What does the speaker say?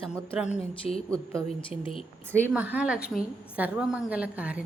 సముద్రం నుంచి ఉద్భవించింది. శ్రీ మహాలక్ష్మి సర్వమంగళకారిణి.